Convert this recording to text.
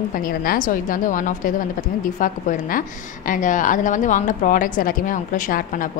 பண்ணியிருந்தேன். ஸோ இது வந்து one of the இது வந்து பார்த்திங்கன்னா டிஃபாக்கு போயிருந்தேன். அண்ட் அதில் வந்து வாங்கின ப்ராடக்ட்ஸ் எல்லாத்தையுமே அவங்க கூட ஷேர் பண்ண.